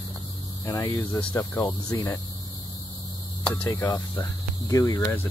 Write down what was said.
And I use this stuff called Xenit to take off the gooey residue.